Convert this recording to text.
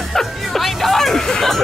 I know.